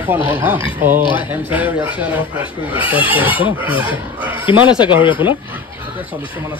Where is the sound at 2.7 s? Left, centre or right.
Centre.